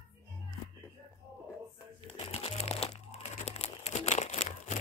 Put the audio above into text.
You can't call the whole section to yourself.